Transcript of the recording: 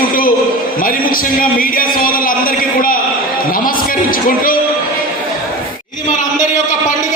మరి ముఖ్యంగా మీడియా సోదరులందరికీ కూడా నమస్కరించుకుంటూ, ఇది మన అందరి యొక్క పండుగ.